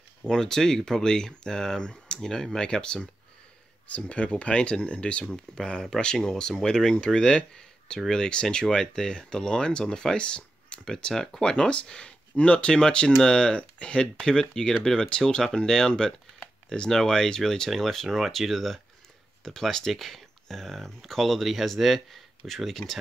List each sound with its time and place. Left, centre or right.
0.2 s speech: centre